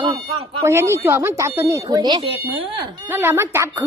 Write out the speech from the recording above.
กล้อง กล้อง ก็เห็นอีจวกมันจับตัวนี้ขึ้นเด้ เบรกมือ นั่นแหละมันจับขึ